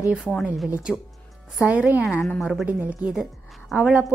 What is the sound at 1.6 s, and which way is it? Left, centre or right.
Speech, right.